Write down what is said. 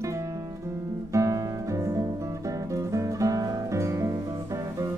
(no speech)